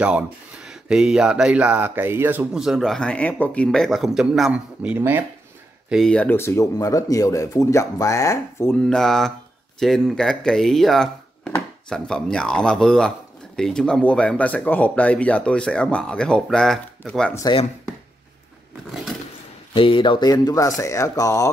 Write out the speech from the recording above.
Tròn. Thì đây là cái súng phun sương R2F có kim bét là 0.5 mm. Thì được sử dụng rất nhiều để phun dặm vá, phun trên các cái sản phẩm nhỏ và vừa. Thì chúng ta mua về chúng ta sẽ có hộp đây. Bây giờ tôi sẽ mở cái hộp ra cho các bạn xem. Thì đầu tiên chúng ta sẽ có.